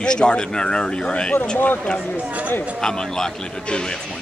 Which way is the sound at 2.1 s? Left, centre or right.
Right.